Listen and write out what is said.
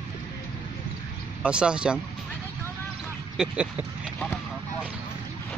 អសិស្សចឹង។